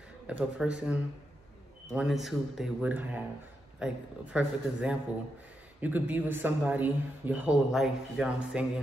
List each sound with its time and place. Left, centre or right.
0.3 s a man's voice: centre